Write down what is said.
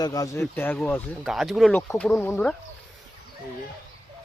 গাছের ট্যাগও আছে। গাছগুলো লক্ষ্য করুন বন্ধুরা। এই যে।